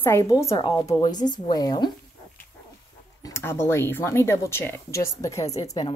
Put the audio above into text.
Sables are all boys as well, I believe. Let me double check just because it's been a